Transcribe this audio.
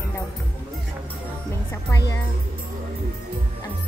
Đồng. Mình sẽ quay đằng.